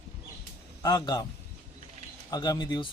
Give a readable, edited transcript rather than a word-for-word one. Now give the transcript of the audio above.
આ ગામ આગામી દિવસો.